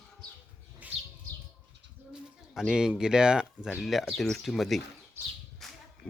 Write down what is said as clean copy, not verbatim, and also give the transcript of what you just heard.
आणि गेल्या झालेल्या अतिवृष्टीमध्ये.